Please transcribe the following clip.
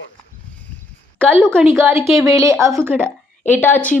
ಕಲ್ಲು ಗಣಿಗಾರಿಕೆ ವೇಳೆ ಅವಘಡ. ಇಟಾಚಿ.